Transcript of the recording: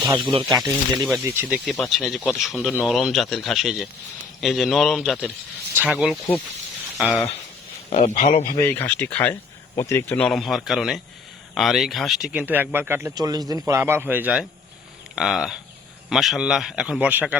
ঘাসগুলোর cutting delivery দিচ্ছি। দেখতে পাচ্ছেন এই যে কত সুন্দর নরম জাতের ঘাস, এই যে নরম জাতের ছাগল খুব ভালোভাবে এই ঘাসটি খায় অতিরিক্ত নরম হওয়ার কারণে। আর এই ঘাসটি কিন্তু একবার কাটলে 40 দিন পর আবার হয়ে যায়। মাশাল্লাহ, এখন বর্ষাকাল।